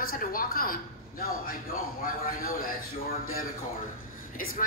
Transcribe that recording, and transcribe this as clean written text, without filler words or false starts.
Just had to walk home. No, I don't. Why would I know that? It's your debit card. It's my